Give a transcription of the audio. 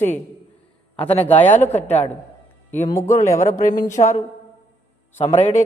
అతని గాయాలు కట్టాడు. ఈ ముగ్గురులు ఎవరు ప్రేమించారు? సమరయుడే.